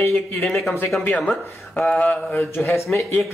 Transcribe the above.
एक कीड़े में कम से कम भी हम जो है इसमें 1